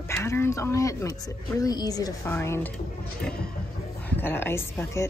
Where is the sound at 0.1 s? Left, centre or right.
Centre.